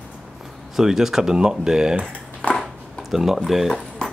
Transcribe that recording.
So we just cut the knot there, the knot there.